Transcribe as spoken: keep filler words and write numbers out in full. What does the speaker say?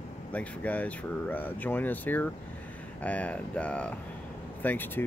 Thanks for guys for uh, joining us here, and uh, thanks to.